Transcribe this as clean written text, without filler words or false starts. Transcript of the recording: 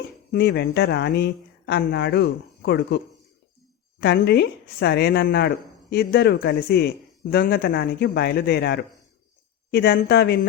నీ వెంట రాని అన్నాడు కొడుకు. తండ్రి సరేనన్నాడు. ఇద్దరూ కలిసి దొంగతనానికి బయలుదేరారు. ఇదంతా విన్న